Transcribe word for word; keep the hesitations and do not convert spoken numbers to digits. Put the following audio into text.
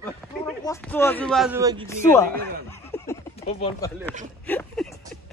कस्तो अजुबा अजुबा गीत सुवा।